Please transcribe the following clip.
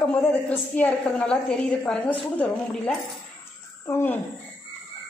போது அது கிறிஸ்பியாக இருக்கிறது நல்லா தெரியுது பாருங்கள். சுடுது ரொம்ப முடியல.